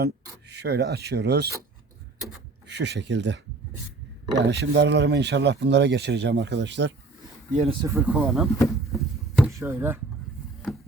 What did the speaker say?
Şöyle açıyoruz. Şu şekilde. Yani şimdi arılarımı inşallah bunlara geçireceğim arkadaşlar. Yeni sıfır kovanım. Şöyle.